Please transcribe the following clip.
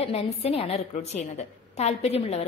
മെൻസിനെയാണ് recruit ചെയ്യുന്നത്. താല്പര്യമുള്ളവർ.